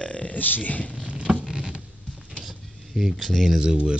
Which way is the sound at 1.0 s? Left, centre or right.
Right.